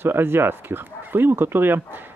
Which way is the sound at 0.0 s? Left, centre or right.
Right.